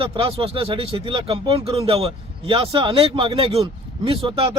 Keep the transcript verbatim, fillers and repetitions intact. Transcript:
त्रास वाचण्यासाठी शेतीला कंपाऊंड करून द्यावं, यासह अनेक मागण्या घेऊन मी स्वतः आता.